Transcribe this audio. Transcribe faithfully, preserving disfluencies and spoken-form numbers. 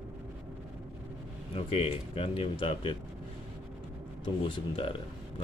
Oke, kan dia minta update. Tunggu sebentar.